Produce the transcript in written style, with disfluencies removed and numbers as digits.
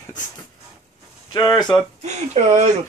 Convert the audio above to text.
Jason! Jason!